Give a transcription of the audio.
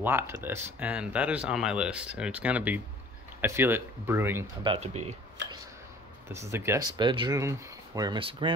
Lot to this, and that is on my list, and it's gonna be, I feel it brewing, about to be. This is the guest bedroom where Miss Grandma.